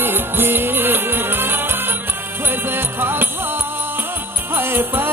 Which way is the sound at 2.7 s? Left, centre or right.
Right.